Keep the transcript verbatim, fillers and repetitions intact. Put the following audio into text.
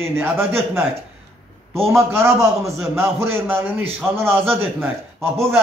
Əbədi etmək, doğma Qarabağımızı mənfur erməninin işğalından azad etmək. Bax, bu.